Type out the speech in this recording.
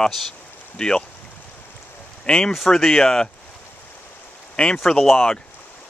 Deal. Aim for the log.